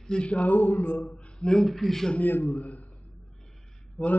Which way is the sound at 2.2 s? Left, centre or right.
Left.